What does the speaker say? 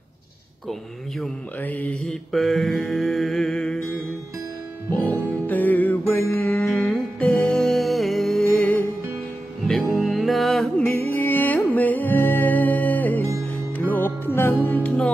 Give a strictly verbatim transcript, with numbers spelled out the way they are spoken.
កុំយំអីពើបងទៅវិញទេ នឹកណាមៀមេធ្លាប់ថ្នាំថ្ន